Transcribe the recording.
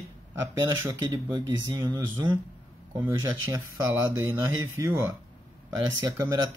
Apenas com aquele bugzinho no zoom, como eu já tinha falado aí na review, ó. Parece que a câmera